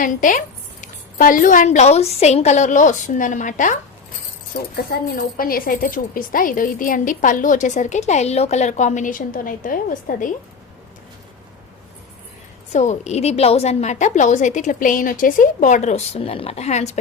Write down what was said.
అంటే పళ్ళు and blouse same కలర్లో వస్తుందన్నమాట. సో ఒక్కసారి నేను ఓపెన్ చేసి అయితే చూపిస్తా. ఇది అండి పళ్ళు వచ్చేసరికి ఇట్లా ఎల్లో కలర్ కాంబినేషన్తోనైతే వస్తుంది. సో ఇది బ్లౌజ్ అనమాట. బ్లౌజ్ అయితే ఇట్లా ప్లెయిన్ వచ్చేసి బార్డర్ వస్తుంది అనమాట హ్యాండ్స్.